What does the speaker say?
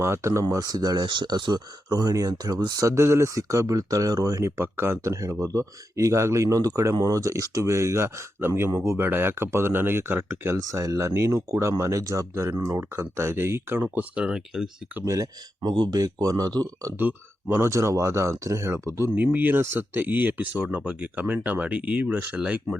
ಮಾತನ್ನು ಮರೆಸಿದ್ದಾಳೆ ರೋಹಿಣಿ ಅಂತ ಹೇಳ್ಬೋದು. ಸದ್ಯದಲ್ಲೇ ಸಿಕ್ಕ ಬೀಳ್ತಾಳೆ ರೋಹಿಣಿ ಪಕ್ಕ ಅಂತಲೇ ಹೇಳ್ಬೋದು. ಈಗಾಗಲೇ ಇನ್ನೊಂದು ಕಡೆ ಮನೋಜ ಇಷ್ಟು ಬೇಗ ನಮಗೆ ಮಗು ಬೇಡ, ಯಾಕಪ್ಪ ಅಂದರೆ ನನಗೆ ಕರೆಕ್ಟ್ ಕೆಲಸ ಇಲ್ಲ, ನೀನು ಕೂಡ ಮನೆ ಜವಾಬ್ದಾರಿನ ನೋಡ್ಕೊತಾ ಇದೆ, ಈ ಕಾರಣಕ್ಕೋಸ್ಕರ ನನಗೆ ಕೆಲಸ ಸಿಕ್ಕ ಮೇಲೆ ಮಗು ಬೇಕು ಅನ್ನೋದು ಅದು ಮನೋಜನ ವಾದ ಅಂತಲೇ ಹೇಳ್ಬೋದು. ನಿಮಗೇನಿಸುತ್ತೆ ಈ ಎಪಿಸೋಡ್ನ ಬಗ್ಗೆ ಕಮೆಂಟ ಮಾಡಿ, ಈ ವಿಡಿಯೋ ಲೈಕ್ ಮಾಡಿ.